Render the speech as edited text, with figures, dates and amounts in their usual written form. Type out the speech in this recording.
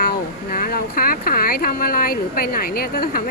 นะเราค้าขายทำอะไรหรือไปไหนเนี่ยก็จะทำให้